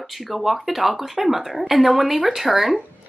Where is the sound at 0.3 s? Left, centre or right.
Centre.